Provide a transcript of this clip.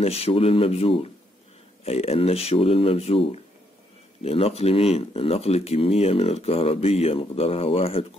الشغل المبذول، أي أن الشغل المبذول لنقل مين؟ لنقل كمية من الكهربية مقدارها 1.